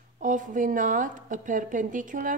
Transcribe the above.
Of V naught, a perpendicular.